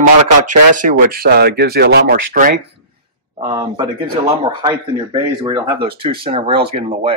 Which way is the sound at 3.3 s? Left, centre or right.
Centre.